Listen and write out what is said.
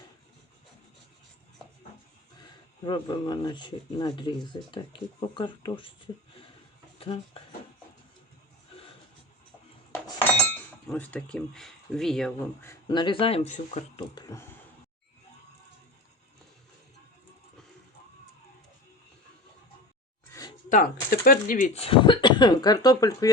Робимо, значить, надрізи такі по картошці. Так. Ось таким віялом. Нарізаємо всю картоплю. Так, тепер дивіться, картопельку.